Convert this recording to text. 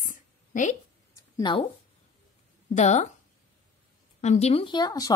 Right? Now, I'm giving here a short.